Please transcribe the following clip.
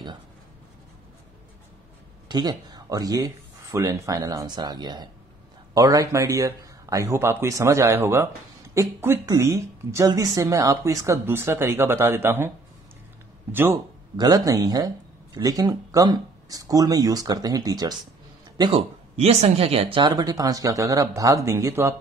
ठीक है, और ये full and final answer आ गया है। Alright my dear, I hope आपको ये समझ आया होगा। एक क्विकली जल्दी से मैं आपको इसका दूसरा तरीका बता देता हूं जो गलत नहीं है लेकिन कम स्कूल में यूज करते हैं टीचर्स। देखो ये संख्या क्या है, 4/5 क्या होता है, अगर आप भाग देंगे तो आप